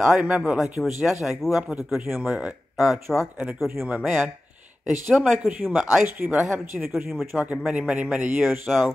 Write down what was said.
I remember it like it was yesterday. I grew up with a Good Humor truck and a Good Humor man. They still make Good Humor ice cream, but I haven't seen a Good Humor truck in many, many, many years, so.